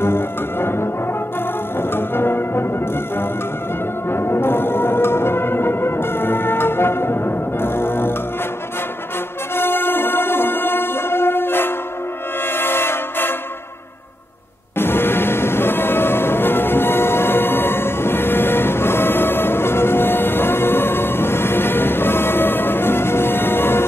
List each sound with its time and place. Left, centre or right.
0.0 s music: left
4.1 s music: left
9.6 s music: left
12.5 s train: left
14.8 s music: left